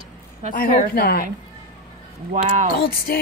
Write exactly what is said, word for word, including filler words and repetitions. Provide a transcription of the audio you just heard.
That's I hope not. terrifying. Wow. Gold standard.